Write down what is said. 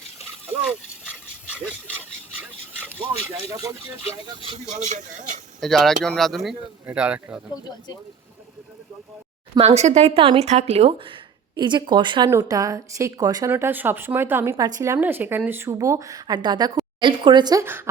এই যে আরেকজন রাঁধুনি, এটা আরেকটা রাঁধুনি। মাংসের দায়িত্ব আমি থাকলেও এই যে কষানোটা, সেই কষানোটা সবসময় তো আমি পারছিলাম না, সেখানে শুভ আর দাদা খুব হেল্প করেছে।